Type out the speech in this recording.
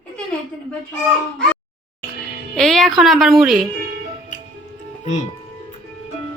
এই এখন আবার মুড়ি। হুম।